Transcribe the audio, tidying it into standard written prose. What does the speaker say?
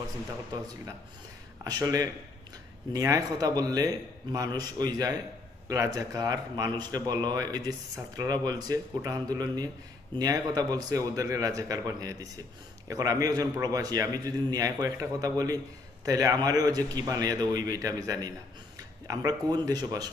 চিন্তা করতে পারছি না। আসলে ন্যায় কথা বললে মানুষ ওই যায় রাজাকার, মানুষরে বলা হয়, ওই যে ছাত্ররা বলছে কোটা আন্দোলন নিয়ে ন্যায় কথা বলছে, ওদের রাজাকার বানিয়ে দিছে। এখন আমি একজন প্রবাসী, আমি যদি ন্যায় কয়েকটা কথা বলি তাহলে আমারও যে কি বানিয়ে দেবো ওই এটা আমি জানি না। আমরা কোন দেশে বাস।